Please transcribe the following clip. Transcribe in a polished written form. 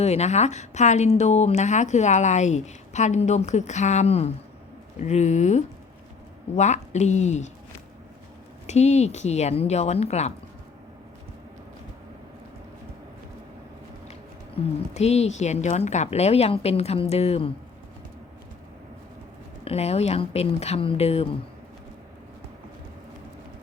ยนะคะ พาลินโดรมนะคะคืออะไร พาลินโดรมคือคำ หรือ วลี ที่เขียนย้อนกลับ ที่เขียนย้อนกลับแล้วยังเป็นคำเดิม แล้วยังเป็นคำเดิม